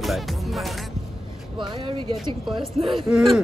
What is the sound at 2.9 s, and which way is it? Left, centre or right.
Cattle, centre.